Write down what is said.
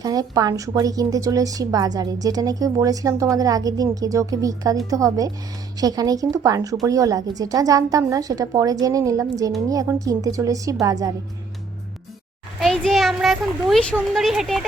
এখানে পান সুপারি কিনতে চলে এসেছি বাজারে, যেটা নাকি বলেছিলাম তোমাদের আগের দিনকে যে ওকে ভিক্ষা দিতে হবে, সেখানে কিন্তু পান সুপারিও লাগে, যেটা জানতাম না সেটা পরে জেনে নিলাম। জেনে নিয়ে এখন কিনতে চলে এসেছি বাজারে। এই যে আমরা এখন দুই সুন্দরী হেঁটে হেঁটে।